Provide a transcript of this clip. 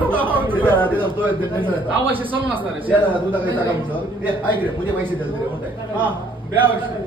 ते तो टेन्शन येता. हांव अशें चलून आसता रे. त्या तूं ताका टाका म्हणतो, ए ऐक रे, मुझे पैसे दिले रे म्हणताय. हा, ब्या.